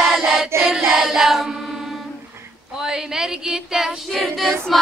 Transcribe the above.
Tirleliam. Oi, mergytė, širdis.